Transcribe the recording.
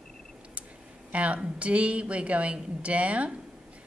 Our D, we're going down.